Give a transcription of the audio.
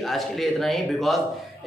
आज के लिए इतना ही, because.